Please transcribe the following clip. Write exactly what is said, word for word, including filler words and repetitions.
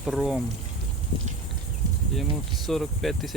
Пром. Йому сорок п'ять тисяч.